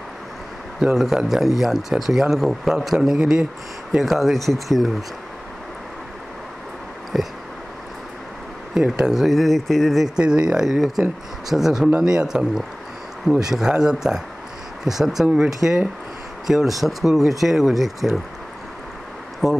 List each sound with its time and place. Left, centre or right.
0.7 s speech: centre
3.9 s speech: centre
7.1 s speech: centre
8.7 s speech: centre
10.1 s speech: centre
19.4 s speech: centre